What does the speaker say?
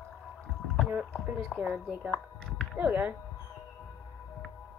You know what, I'm just gonna dig up. There we go.